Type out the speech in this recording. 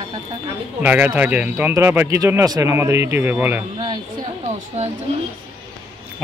ঢাকায় থাকেন। তো অন্তরা আপা, কি জন্য আসলেন আমাদের ইউটিউবে বলেন? আমরা আইছি একটা অসহায়ের জন্য।